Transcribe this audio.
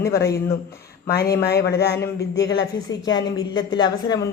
പറയുന്നു. മാന്യമായി വളരാനും വിദ്യകൾ അഭ്യസിക്കാനും ഇല്ലത്തിൽ അവസരമുണ്ട്.